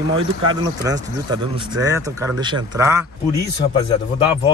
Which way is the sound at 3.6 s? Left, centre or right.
Centre.